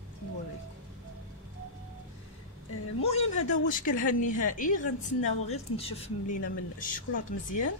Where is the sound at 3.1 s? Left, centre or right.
Centre.